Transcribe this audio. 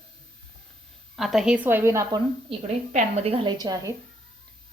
आता हे सोयाबीन आपण इकडे पॅनमध्ये घालायचे आहेत.